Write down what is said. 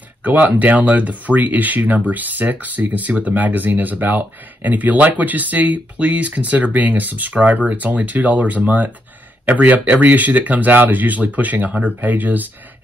Go out and download the free issue number 6 so you can see what the magazine is about. And if you like what you see, please consider being a subscriber. It's only $2 a month. Every issue that comes out is usually pushing 100 pages.